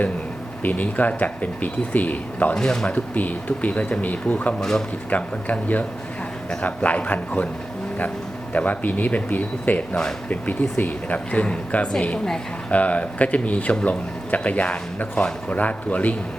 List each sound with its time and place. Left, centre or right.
0.6 s speech: left
2.6 s speech: centre
2.9 s speech: left
8.5 s speech: left